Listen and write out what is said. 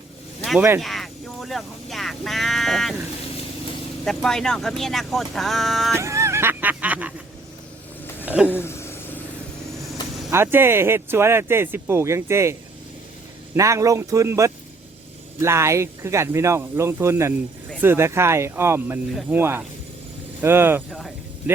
บ่แม่น อยากอยู่เรื่องของอยากนาน แต่ปล่อยน้องเขามีอนาคตเถิด เอาเจ้เฮ็ดสวนอะ เจ้สิปลูกหยังเจ้ นางลงทุนเบิดหลายคือกันพี่น้อง ลงทุนนั่นซื้อตะข่ายอ้อมมันฮั้ว เออ